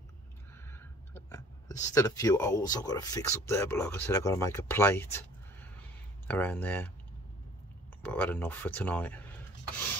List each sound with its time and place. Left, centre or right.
0.7 s speech: centre
8.0 s speech: centre